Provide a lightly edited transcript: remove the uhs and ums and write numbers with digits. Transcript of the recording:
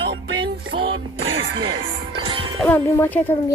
Open for business. Hemen bir maç atalım.